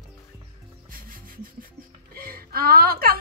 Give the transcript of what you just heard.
Oh, kamu.